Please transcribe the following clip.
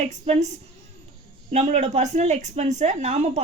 Expense, நம்மளோட personal எக்ஸ்பென்ஸை நாம்.